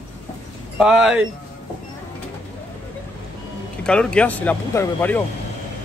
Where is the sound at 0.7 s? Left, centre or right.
Centre.